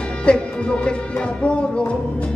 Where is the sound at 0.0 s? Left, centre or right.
Left.